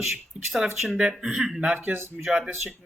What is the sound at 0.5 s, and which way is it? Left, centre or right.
Speech, centre.